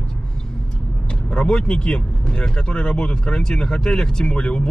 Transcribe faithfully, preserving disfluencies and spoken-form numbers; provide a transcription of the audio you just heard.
Работники, которые работают в карантинных отелях, тем более.